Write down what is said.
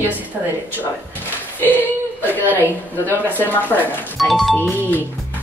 Yo sí está derecho, a ver. Va a quedar ahí, lo tengo que hacer más para acá. Ahí sí.